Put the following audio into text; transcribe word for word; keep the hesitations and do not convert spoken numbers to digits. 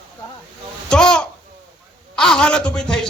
તો આ હાલત ઊભી થઈ.